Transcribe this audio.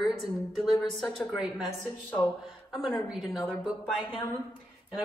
And delivers such a great message. So I'm going to read another book by him. And